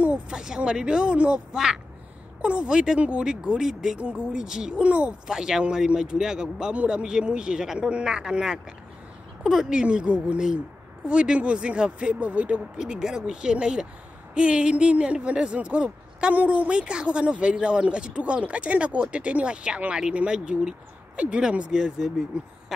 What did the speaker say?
Unopfa shamwari, iwe unopfa. Kunovhoita kunge uri goridhe, kunge uri chii, unopfa shamwari. Majuli akakubamura mushe mushe zvakandonaka naka. Kutodini ikoko neimi? Kuvoite kunge usingapfeba, voita kupidigara kushenaira. Ee, inini andibva ndazonzwa kamuromo ikako kanovhairira vanhu kachituka vanhu kachaenda koteteniwa shamwari nemajuli. Majuli amusikayaziva.